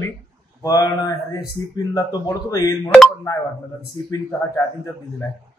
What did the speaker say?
पण ह्याचे सी पिनला तो बोलत होता येईल म्हणून, पण नाही वाटलं, कारण सी पिनचा हा चार्जिंगचाच दिलेला आहे.